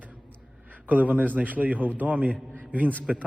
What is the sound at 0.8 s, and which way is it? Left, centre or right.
A man's voice, right.